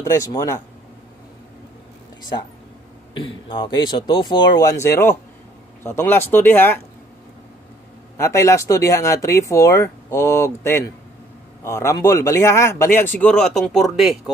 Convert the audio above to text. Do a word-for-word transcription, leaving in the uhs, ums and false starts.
Tres mo na. Isa. Okay, so two four one zero. So atong last two diha. Natay last two diha nga three four og ten. Oh, rumble baliha ha. Balihag siguro atong four D.